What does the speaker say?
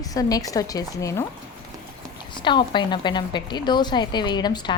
So next వచ్చేసి నేను stove పైన పెనం పెట్టి దోశ అయితే వేయడం స్టార్ట్.